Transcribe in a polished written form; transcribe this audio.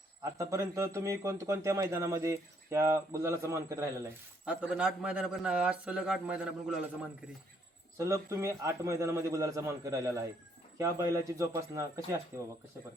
आतापर्यंत तुम्ही कोणत्या कोणत्या मैदानामध्ये या गुलालाचा मानकरी राहिलेला आहे? आता पण 8 मैदान, पण 8 सलग 8 मैदान आपण गुलालाचा मानकरी. सलग तुम्ही 8 मैदानामध्ये गुलालाचा मानकरी राहिलेला आहे. ह्या बैलाची जोपासना कशी असते बाबा, कशा प्रकारे?